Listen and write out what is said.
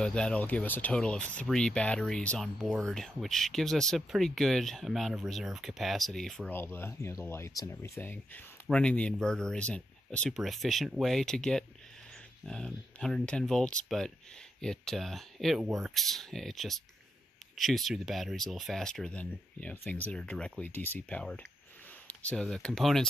That'll give us a total of 3 batteries on board, which gives us a pretty good amount of reserve capacity for all the lights and everything. Running the inverter isn't a super efficient way to get 110 volts, but it works. It just chews through the batteries a little faster than things that are directly DC powered. So the components